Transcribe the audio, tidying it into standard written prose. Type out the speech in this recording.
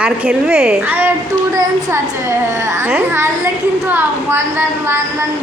আর খেলবে? আর two runs আছে। আমি হারলে কিন্তু 1 রান 1 রান।